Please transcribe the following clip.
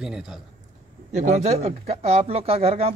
भी नहीं था। ये कौन से आप लोग का घर कहाँ?